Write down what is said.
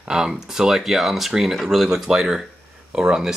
So like, yeah, on the screen it really looked lighter over on this.